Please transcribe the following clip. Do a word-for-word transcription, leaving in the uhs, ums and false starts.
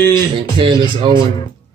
And Candace Owens.